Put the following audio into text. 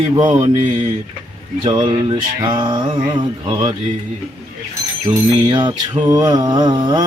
জীবনের জলসা ঘরে তুমি আছো।